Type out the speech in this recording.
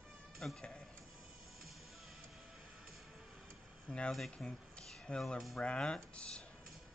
Okay. Now they can kill a rat.